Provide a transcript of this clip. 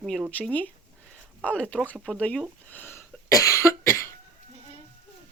Міру чи ні, але трохи подаю.